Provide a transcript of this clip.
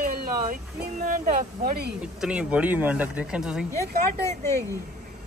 अल्लाह, इतनी मेंढक बड़ी, इतनी बड़ी मेंढक देखें तो सही। ये काटे देगी।